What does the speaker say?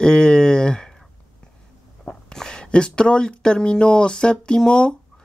Stroll terminó séptimo.